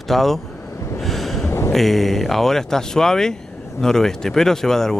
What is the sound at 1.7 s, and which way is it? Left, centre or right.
Speech, centre.